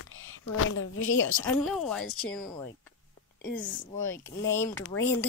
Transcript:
Random videos. I don't know why his channel is named Random.